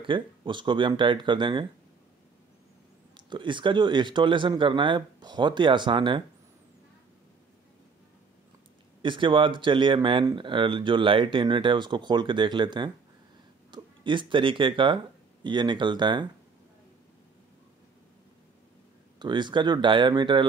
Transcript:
के उसको भी हम टाइट कर देंगे। तो इसका जो इंस्टॉलेशन करना है बहुत ही आसान है। इसके बाद चलिए मेन जो लाइट यूनिट है उसको खोल के देख लेते हैं। तो इस तरीके का ये निकलता है। तो इसका जो डायामीटर है।